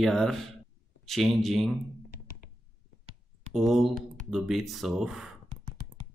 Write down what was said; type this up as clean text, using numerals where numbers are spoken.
Are changing all the bits of.